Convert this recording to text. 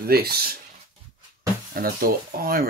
This, and I thought, I